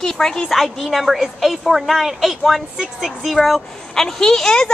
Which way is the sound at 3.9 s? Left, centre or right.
Centre.